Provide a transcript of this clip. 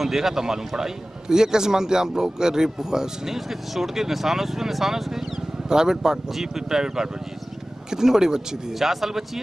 देखा तब मालूम पड़ा ये। तो ये कैसे मानते हैं आप लोग का रेप हुआ है उसके? नहीं, उसके चोट के निशान है, उसमें निशान है उसके। प्राइवेट पार्ट पर? जी, प्राइवेट पार्ट पर जी। कितनी बड़ी बच्ची थी? 4 साल बच्ची है।